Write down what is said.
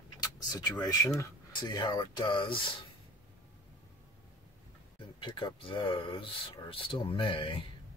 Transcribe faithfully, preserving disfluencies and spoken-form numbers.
situation. See how it does. Didn't pick up those, or it still may.